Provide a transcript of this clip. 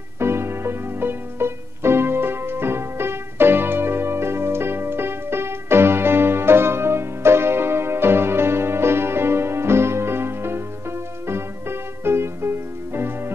(no speech)